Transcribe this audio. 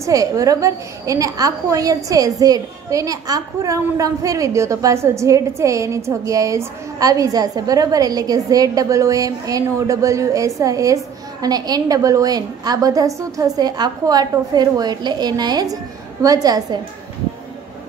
છે, બરોબર? એને આખું અહીંયા છે ઝેડ, તો એને આખું રાઉન્ડ આમ ફેરવી દો તો પાછો ઝેડ છે એની જગ્યાએ જ આવી જશે, બરાબર? એટલે કે ZOOM, NOW, SIS અને NOON, આ બધા શું થશે? આખો આટો ફેરવો એટલે એના એ જ વંચાશે.